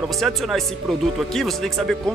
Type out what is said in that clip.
Para você adicionar esse produto aqui, você tem que saber como